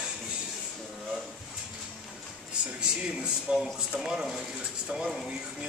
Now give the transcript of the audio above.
С Алексеем и с Павлом Костомаровым, их